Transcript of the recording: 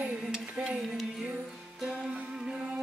Craving, craving you don't know.